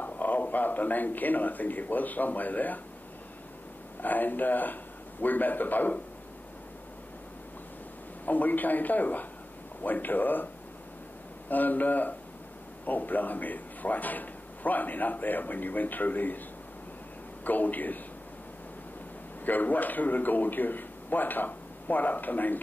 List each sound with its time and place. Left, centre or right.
0.0 s speech: left
4.0 s a man's voice: left
8.3 s a man's voice: left
17.5 s a man's voice: left
19.4 s a man's voice: left